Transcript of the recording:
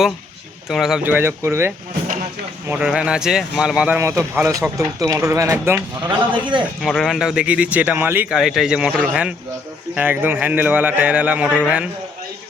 তোমরা সব যোগাযোগ করবে। মোটর ভ্যান আছে, মাল বাঁধার মতো ভালো শক্তপোক্ত মোটর ভ্যান একদম। মোটর ভ্যানটাও দেখিয়ে দিচ্ছি, এটা মালিক আর এটা এই যে মোটর ভ্যান, একদম হ্যান্ডেলওয়ালা টায়ারওয়ালা মোটর ভ্যান।